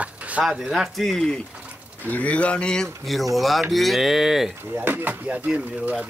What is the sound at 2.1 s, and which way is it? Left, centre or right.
Speech, left.